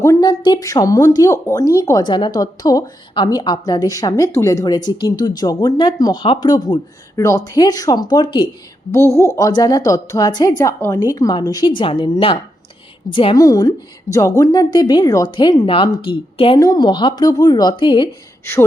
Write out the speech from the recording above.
জগন্নাথ দেব সম্বন্ধীয় অনেক অজানা তথ্য আমি আপনাদের সামনে তুলে ধরেছি, কিন্তু জগন্নাথ মহাপ্রভুর রথের সম্পর্কে বহু অজানা তথ্য আছে যা অনেক মানুষই জানেন না। যেমন জগন্নাথ দেবের রথের নাম কি, কেন মহাপ্রভুর রথের